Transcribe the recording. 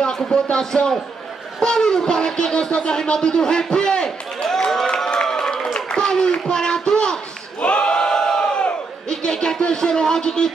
Com votação. Barulho para quem gostou da rima do rap. Barulho para Dux. E quem quer terceiro round grita.